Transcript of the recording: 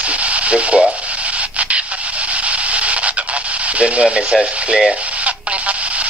De quoi? Donne-nous un message clair.